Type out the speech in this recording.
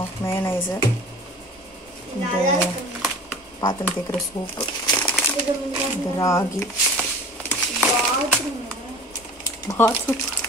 மேயனைஸு, இந்த பாத்திரம் தேய்க்கிற சோப்பு, இந்த ராகி பாத்ரூம்.